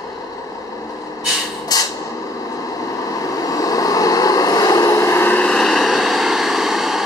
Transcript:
(no speech)